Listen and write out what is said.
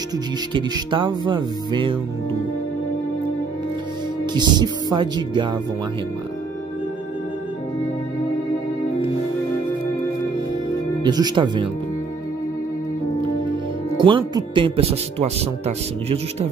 Diz que ele estava vendo que se fadigavam a remar. Jesus está vendo. Quanto tempo essa situação está assim? Jesus está